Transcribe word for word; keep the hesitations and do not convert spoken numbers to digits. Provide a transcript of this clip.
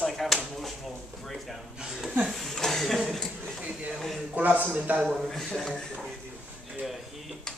Like have an emotional breakdown. Que tienes un colapso mental cuando escuchas esto. Yeah, he.